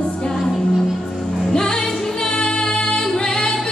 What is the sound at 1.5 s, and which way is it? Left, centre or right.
Music, left.